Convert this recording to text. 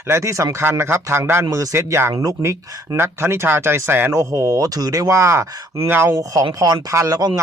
และที่สำคัญนะครับทางด้านมือเซตอย่างนุกนิกณัฐนิชาใจแสนโอ้โห ถือได้ว่าเงาของพรพันธ์แล้วก็เงา